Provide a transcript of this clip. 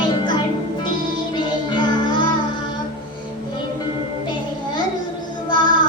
கண்டீரையா, என் பெயருருவா.